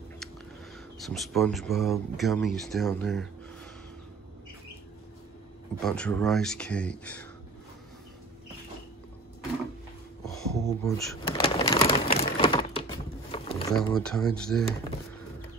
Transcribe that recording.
Some SpongeBob gummies down there. A bunch of rice cakes. A whole bunch of Valentine's Day.